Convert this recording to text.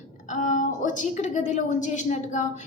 ఓ చీకటి గదిలో ఉంచేసినట్టుగా.